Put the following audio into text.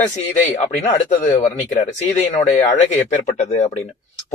சீதை அப்படின்னு அடுத்தது வர்ணிக்கிறாரு. சீதையினுடைய அழகு எப்பேற்பட்டது அப்படின்னு.